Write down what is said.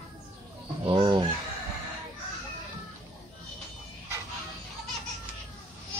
Oh.